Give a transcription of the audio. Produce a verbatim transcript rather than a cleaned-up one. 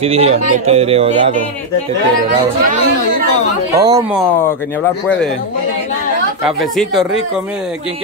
Sí, dije yo, deteriorado, deteriorado. ¿Cómo? Que ni hablar puede. Cafecito rico, mire, ¿quién quiere?